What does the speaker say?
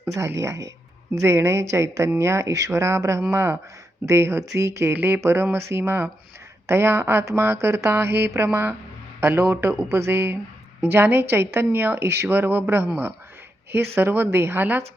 झाली आहे. जेणे चैतन्या ईश्वरा ब्रह्मा, देहची केले परमसीमा, तया आत्मा करता हे प्रमा, अलोट उपजे. ज्याने चैतन्य, ईश्वर व ब्रह्म हे सर्व देहालाच.